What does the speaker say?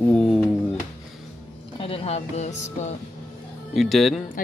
Ooh. I didn't have this, but... You didn't? I